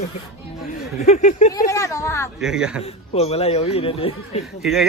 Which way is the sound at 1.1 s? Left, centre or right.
Left.